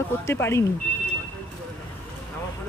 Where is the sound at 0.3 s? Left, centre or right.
Centre.